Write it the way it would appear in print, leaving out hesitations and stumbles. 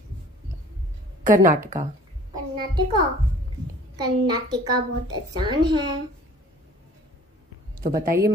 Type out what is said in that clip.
कर्नाटका। कर्नाटका, कर्नाटका बहुत आसान है। तो बताइए।